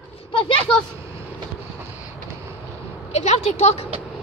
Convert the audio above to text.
Possess us. If you have TikTok.